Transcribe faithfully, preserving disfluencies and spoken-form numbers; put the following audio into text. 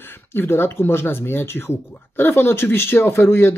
I w dodatku można zmieniać ich układ. Telefon oczywiście oferuje